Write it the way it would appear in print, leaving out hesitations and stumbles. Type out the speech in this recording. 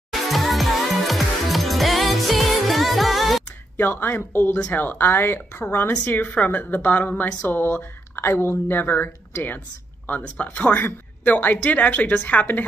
Y'all, I am old as hell. I promise you from the bottom of my soul, I will never dance on this platform. Though I did actually just happen to